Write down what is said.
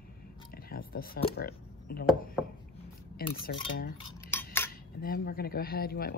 It has the separate little insert there. And then we're gonna go ahead, you might